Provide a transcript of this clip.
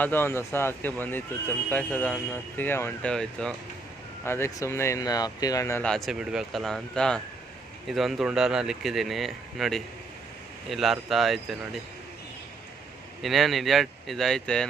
ಯಾವುದೋ ಒಂದು ಹೊಸ ಹಕ್ಕಿ ಬಂದಿತ್ತು, ಚಮಕಾಯಿಸೋದ ಅನ್ನೋತ್ತಿಗೆ ಒಂಟೆ ಹೋಯ್ತು. ಅದಕ್ಕೆ ಸುಮ್ಮನೆ ಇನ್ನು ಹಕ್ಕಿಗಳನ್ನೆಲ್ಲ ಆಚೆ ಬಿಡಬೇಕಲ್ಲ ಅಂತ ಇದೊಂದು ಉಂಡಾರ್ನಲ್ಲಿ ಇಕ್ಕಿದ್ದೀನಿ ನೋಡಿ. ಇಲ್ಲಿ ಅರ್ಥ ಐತೆ ನೋಡಿ. ಇನ್ನೇನು ಇಳಿಯೋ ಇದೈತೆ.